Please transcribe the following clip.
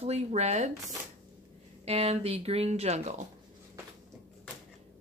Reds and the Green Jungle.